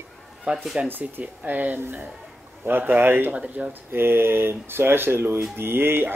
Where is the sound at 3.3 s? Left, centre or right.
Right.